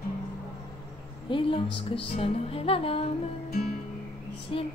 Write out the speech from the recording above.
Et lorsque sonnerait l'alarme, s'il